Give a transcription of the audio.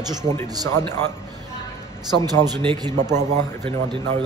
I just wanted to say, sometimes with Nick, he's my brother, if anyone didn't know.